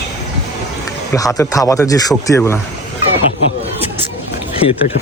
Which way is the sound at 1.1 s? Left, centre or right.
Centre.